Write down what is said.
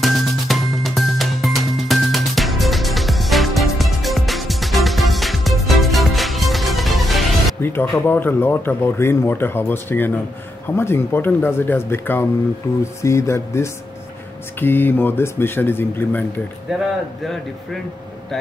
We talk about a lot about rainwater harvesting and all. How much important does it has become to see that this scheme or this mission is implemented? There are different